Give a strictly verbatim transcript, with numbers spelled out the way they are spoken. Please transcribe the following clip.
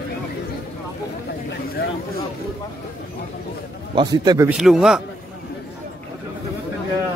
Wasite bebis lunga.